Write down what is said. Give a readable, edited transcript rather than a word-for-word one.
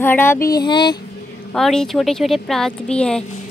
घड़ा भी है और ये छोटे छोटे प्रात भी है।